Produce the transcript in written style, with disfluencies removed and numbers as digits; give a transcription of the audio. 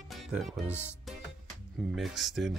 that was mixed in